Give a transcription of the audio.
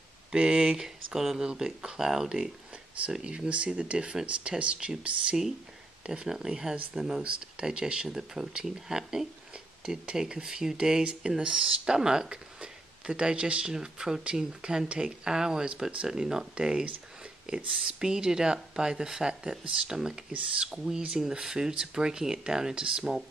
Big, it's got a little bit cloudy. So you can see the difference. Test tube C definitely has the most digestion of the protein happening. Did take a few days. In the stomach, the digestion of protein can take hours, but certainly not days. It's speeded up by the fact that the stomach is squeezing the food, so breaking it down into small